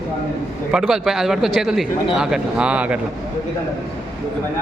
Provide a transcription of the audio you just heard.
పట్టుకో, అది పట్టుకో, చేతులది. గట్ల గట్ల.